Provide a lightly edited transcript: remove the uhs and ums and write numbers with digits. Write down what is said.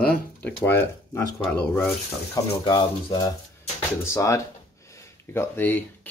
There, dead quiet, nice quiet little road. You've got the communal gardens there to the side. You've got the